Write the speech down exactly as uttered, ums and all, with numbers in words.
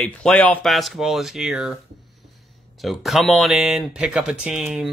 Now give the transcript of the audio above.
Playoff basketball is here. So come on in, pick up a team.